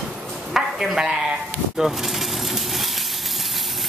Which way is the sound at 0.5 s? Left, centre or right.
Centre.